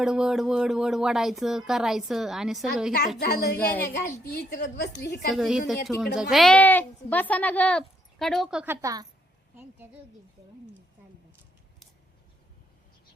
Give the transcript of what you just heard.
वड वड वड वडायचं, करायचं आणि सगळं इथं ठेवून जायचं. घालती इचरत बसली. सगळं इथं ठेवून जायचं. ए, बसा ना गप, का डोकं खाता? ह्यांच्या दोघींचं भांडणं चाललं.